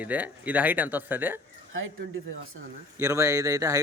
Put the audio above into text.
ఇది హైట్ ఎంత వస్తుంది? హైట్ 25 వస్తుంది అన్న. 25 అయితే హైట్.